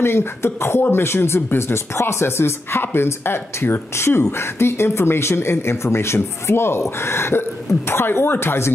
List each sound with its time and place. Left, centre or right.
0.0 s speech: left